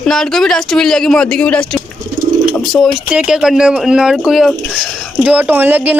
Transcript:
नर को भी रेस्ट मिल जाएगी, मादी को भी रेस्ट। अब सोचते हैं क्या करना है, नर को जो टोन लग गए।